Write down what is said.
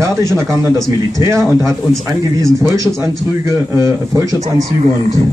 Fertig und da kam dann das Militär und hat uns angewiesen, Vollschutzanzüge und